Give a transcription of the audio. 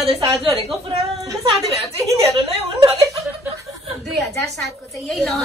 साजु भनेको पुरानो साथीभाइ चाहिँ यिनीहरू नै हुन्। 2007 को चाहिँ यही।